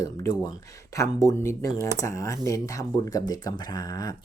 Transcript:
ริมดวงทำบุญนิดนึงนะจ๊ะ เน้นทำบุญกับเด็กกำพร้า